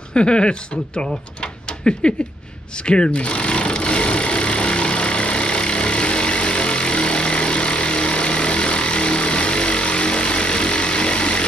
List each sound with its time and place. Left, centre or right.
0.1 s speech: left
2.8 s sewing machine: left